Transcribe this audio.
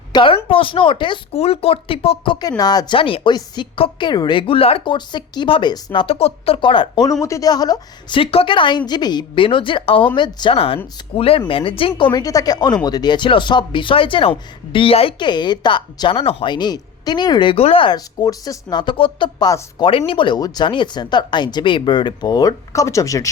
কারণ প্রশ্ন ওঠে, স্কুল কর্তৃপক্ষকে না জানিয়ে ওই শিক্ষককে রেগুলার কোর্সে কিভাবে স্নাতকোত্তর করার অনুমতি দেওয়া হলো? শিক্ষকের আইনজীবী বেনজির আহমেদ জানান, স্কুলের ম্যানেজিং কমিটি তাকে অনুমতি দিয়েছিল, সব বিষয়ে যেন ডিআইকে তা জানানো হয়নি। তিনি রেগুলার কোর্সে স্নাতকোত্তর পাস করেননি বলেও জানিয়েছেন তার আইনজীবী। রিপোর্ট, খবর 24।